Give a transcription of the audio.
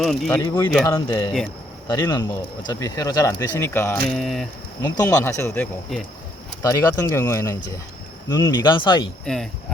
다리 부위도 예. 하는데 다리는 뭐 어차피 회로 잘 안 드시니까 몸통만 하셔도 되고 다리 같은 경우에는 이제 눈 미간 사이.